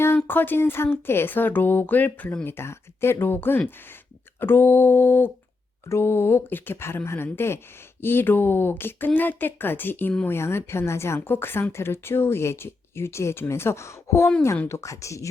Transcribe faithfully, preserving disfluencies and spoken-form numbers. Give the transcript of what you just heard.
커진 상태에서 록을 부릅니다. 그때 록은 록, 록 이렇게 발음하는데 이 록이 끝날 때까지 입 모양을 변하지 않고 그 상태를 쭉 유지해주면서 호흡량도 같이.